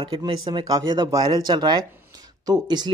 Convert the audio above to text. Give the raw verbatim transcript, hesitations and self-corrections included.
Market में इस समय काफ़ी ज़्यादा वायरल चल रहा है, तो इसलिए।